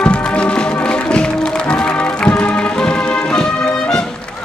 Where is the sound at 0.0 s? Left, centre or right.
Left.